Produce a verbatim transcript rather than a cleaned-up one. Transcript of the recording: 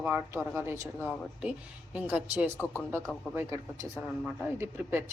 వాడు త్వరగా లేచాడు కాబట్టి ఇంకా చేసుకోకుండా గబగబా ఇక్కడికి వచ్చేసాను అనమాట. ఇది ప్రిపేర్.